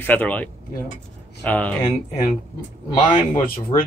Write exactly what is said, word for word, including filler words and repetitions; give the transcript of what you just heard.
Featherlight. Yeah. Um, and and mine was originally.